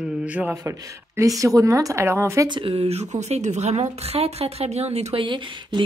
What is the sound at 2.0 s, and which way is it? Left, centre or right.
Speech, right.